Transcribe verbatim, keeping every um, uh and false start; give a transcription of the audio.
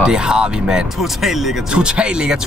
Det har vi, mand. Totalt lækker. Total lækker.